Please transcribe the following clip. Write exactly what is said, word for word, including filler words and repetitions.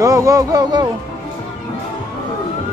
Go, go, go, go!